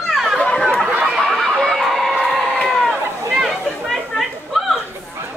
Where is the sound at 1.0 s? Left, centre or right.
Centre.